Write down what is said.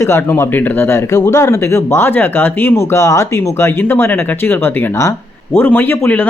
காட்டணும் அப்படின்றதா தான் இருக்கு. உதாரணத்துக்கு பாஜக, திமுக, அதிமுக இந்த மாதிரியான கட்சிகள் பார்த்தீங்கன்னா ஒரு மையப்புள்ளியில.